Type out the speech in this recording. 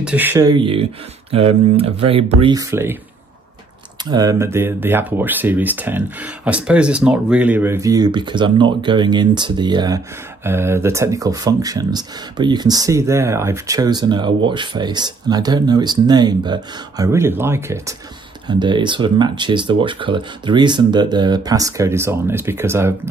To show you very briefly the Apple Watch Series 10. I suppose it's not really a review because I'm not going into the technical functions, but you can see there I've chosen a watch face, and I don't know its name, but I really like it, and it sort of matches the watch color. The reason that the passcode is on is because